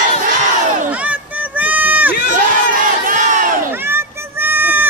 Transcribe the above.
Amber Rudd!